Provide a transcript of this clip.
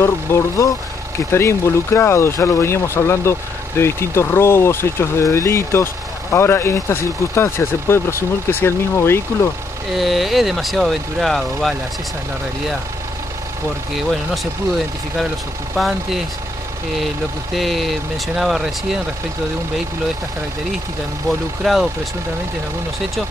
Bordó, que estaría involucrado, ya lo veníamos hablando de distintos robos, hechos de delitos. Ahora, en estas circunstancias, ¿se puede presumir que sea el mismo vehículo? Es demasiado aventurado, Balas, esa es la realidad. Porque, bueno, no se pudo identificar a los ocupantes. Lo que usted mencionaba recién respecto de un vehículo de estas características, involucrado presuntamente en algunos hechos.